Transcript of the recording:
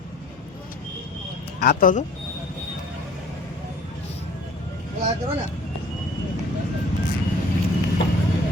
આ તો. કરો ને.